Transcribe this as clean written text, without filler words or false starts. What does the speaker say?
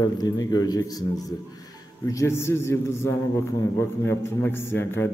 Düzeldiğini göreceksinizdir. Ücretsiz yıldızname bakımı yaptırmak isteyen kardeşlerim.